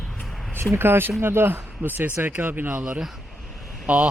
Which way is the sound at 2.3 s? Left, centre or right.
Right.